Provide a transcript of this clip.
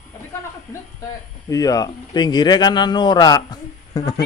Tapi kan aku belet. Iya, pinggirnya kan anu ora.